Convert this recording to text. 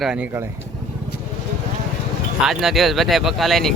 નીકળે. આજનો દિવસ બધા બકાલાની.